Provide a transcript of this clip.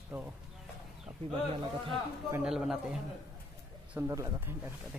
तो काफ़ी बढ़िया लगता है, पंडाल बनाते हैं, सुंदर लगता है जगह।